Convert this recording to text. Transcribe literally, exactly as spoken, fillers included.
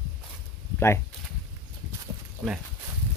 Đây. Nè.